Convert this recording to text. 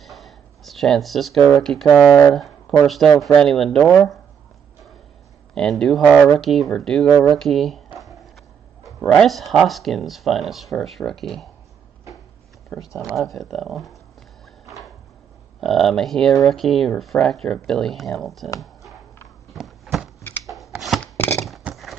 Chance Cisco rookie card. Cornerstone Franny Lindor. Andujar rookie. Verdugo rookie. Rhys Hoskins finest first rookie. First time I've hit that one. Mejia rookie. Refractor of Billy Hamilton.